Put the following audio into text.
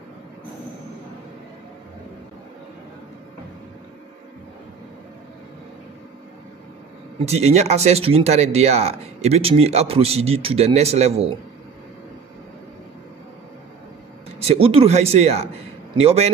Nti ɛnya access to internet deɛ a, ɛbɛtumi aproceed to the next level. Sɛ woduru ha sei a, nea ɔbɛyɛ.